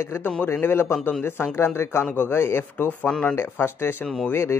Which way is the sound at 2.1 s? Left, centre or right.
Left.